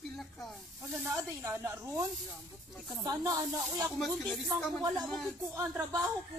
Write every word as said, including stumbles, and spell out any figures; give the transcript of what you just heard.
Pila ka. Wala na aday na ana ron. Sana ana, uy, ako Ako mas kinalista buntis man ko, wala mo man kuman. kuan trabaho ko.